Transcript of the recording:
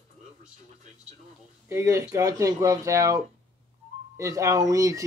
We'll restore things to normal. They got skeleton gloves out. It's Halloween.